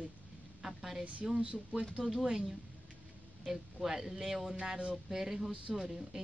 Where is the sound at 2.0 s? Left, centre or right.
Centre.